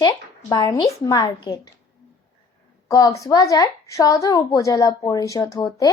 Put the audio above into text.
Burmese market. Cox's Bazar সদর উপজেলা পরিষদ হতে।